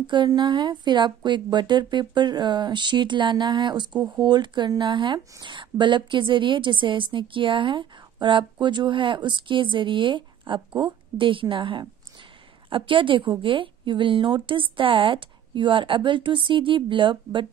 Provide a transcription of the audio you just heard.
करना है। फिर आपको एक butter paper sheet लाना है, उसको होल्ड करना है बल्ब के ज़रिए जैसे इसने किया है, और आपको जो है उसके ज़रिए आपको देखना है। अब क्या देखोगे? You will notice that you are able to see the bulb but